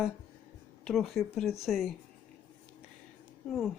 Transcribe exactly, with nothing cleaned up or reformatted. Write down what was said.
Трохи при цей, ну,